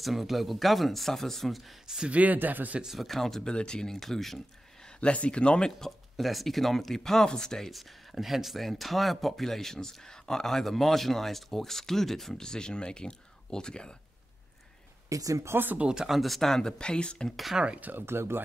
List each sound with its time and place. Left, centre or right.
0.0 s speech: centre
2.0 s speech: right
2.8 s speech: centre
4.8 s speech: left
5.9 s speech: centre
15.0 s speech: right
15.5 s speech: right
15.8 s speech: centre
16.2 s speech: centre
17.5 s speech: centre
17.9 s speech: right